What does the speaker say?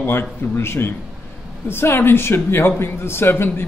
Like the regime. The Saudis should be helping the 70